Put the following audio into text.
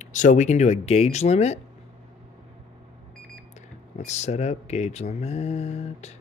So we can do a gauge limit. Let's set up gauge limit.